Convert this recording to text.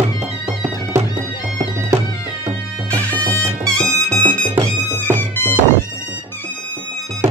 (no speech)